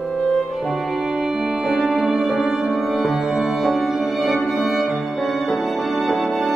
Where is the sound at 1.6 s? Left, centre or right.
Centre.